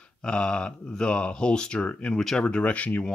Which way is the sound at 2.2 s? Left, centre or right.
Centre.